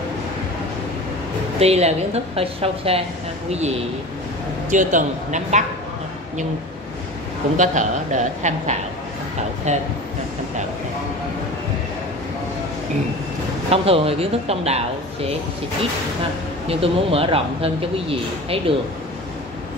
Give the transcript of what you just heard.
Tuy là kiến thức hơi sâu xa, quý vị chưa từng nắm bắt, nhưng cũng có thể để tham khảo thêm. Thông thường thì kiến thức trong đạo sẽ ít, nhưng tôi muốn mở rộng thêm cho quý vị thấy được.